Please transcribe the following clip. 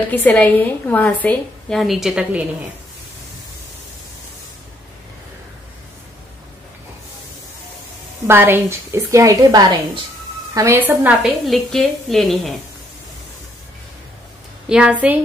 की सिलाई है वहां से यहाँ नीचे तक लेनी है। 12 इंच इसकी हाइट है, 12 इंच। हमें ये सब नापे लिख के लेनी है। यहाँ से।